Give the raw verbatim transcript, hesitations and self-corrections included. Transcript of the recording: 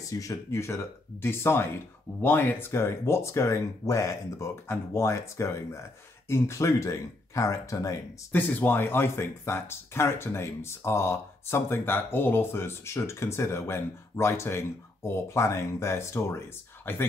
You should, you should decide why it's going, what's going where in the book and why it's going there, including character names. This is why I think that character names are something that all authors should consider when writing or planning their stories. I think